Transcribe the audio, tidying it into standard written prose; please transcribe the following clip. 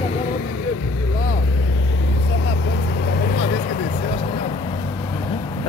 Agora vamos ver de lá, ó. Só rapando isso aqui. Uma vez que desceu, acho que já.